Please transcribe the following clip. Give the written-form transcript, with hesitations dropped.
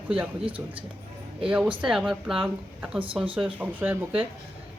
খোঁজাখুঁজি চলছে। এই অবস্থায় আমার প্রাণ এখন সংশয়ের মুখে।